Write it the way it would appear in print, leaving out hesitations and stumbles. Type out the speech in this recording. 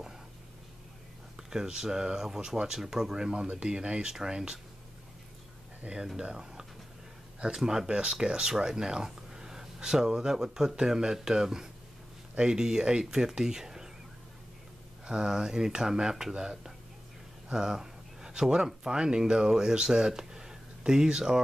Because I was watching a program on the DNA strains, and that's my best guess right now. So that would put them at AD 850 anytime after that. So what I'm finding though is that these are